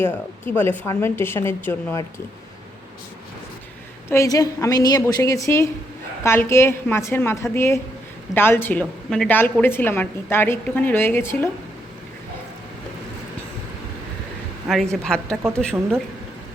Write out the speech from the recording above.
কি বলে ফার্মেন্টেশনের জন্য আর কি। তো এই যে আমি নিয়ে বসে গেছি, কালকে মাছের মাথা দিয়ে ডাল ছিল, মানে ডাল করেছিলাম আর কি, তারই একটুখানি রয়ে গেছিলো। আর এই যে ভাতটা কত সুন্দর।